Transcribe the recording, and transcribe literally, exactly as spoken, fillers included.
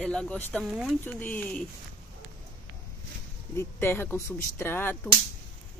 Ela gosta muito de, de terra com substrato.